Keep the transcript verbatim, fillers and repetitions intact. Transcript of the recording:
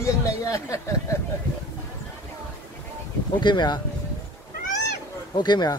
應你啊！ OK 未啊？OK 未啊？